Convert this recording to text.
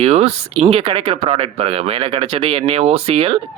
இங்கே கிடைக்கிற ப்ராடக்ட் பாருங்கள். மேலே கிடைச்சது NaOCl.